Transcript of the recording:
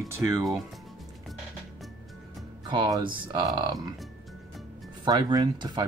To cause fibrin to